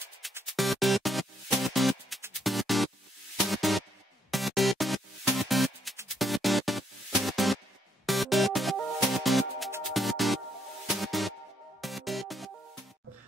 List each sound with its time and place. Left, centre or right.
0.2 s music: centre